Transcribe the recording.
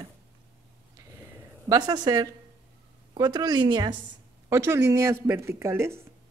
Vas a hacer 4 líneas, 8 líneas verticales.